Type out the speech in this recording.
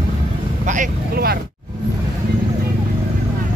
Pak keluar.